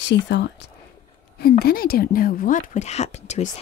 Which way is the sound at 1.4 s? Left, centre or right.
Left.